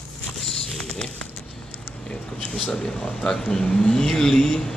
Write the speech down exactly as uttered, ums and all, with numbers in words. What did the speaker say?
Sim. É, que eu sabendo, ó, tá com mil.